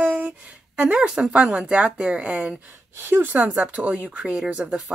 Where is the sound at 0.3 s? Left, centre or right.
Centre.